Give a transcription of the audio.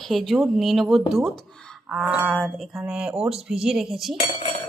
খেজুর, নিয়ে নেবো দুধ, আর এখানে ওটস ভিজিয়ে রেখেছি।